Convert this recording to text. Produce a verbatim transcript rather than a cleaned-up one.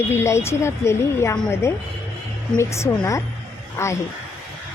विलायची घातलेली यामध्ये मिक्स होणार आहे.